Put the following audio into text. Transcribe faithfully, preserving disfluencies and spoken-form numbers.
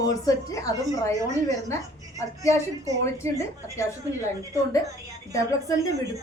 Set, അതും റയോണിൽ വരുന്ന, അത്യാവശ്യം ക്വാളിറ്റി ഉണ്ട്, അത്യാവശ്യത്തിന് ലെങ്ത്തും ഉണ്ട്. ഡബിൾ എക്സലിന്റെ.